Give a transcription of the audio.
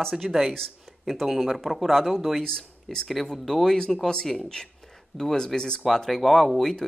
Passa de 10. Então, o número procurado é o 2. Escrevo 2 no quociente. 2 vezes 4 é igual a 8.